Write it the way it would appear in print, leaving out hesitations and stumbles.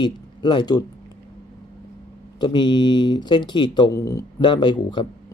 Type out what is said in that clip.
ดหลายจุด จะมีเส้นขีดตรงด้านใบหูครับ